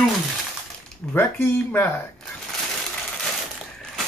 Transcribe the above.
Use Wacky Mac.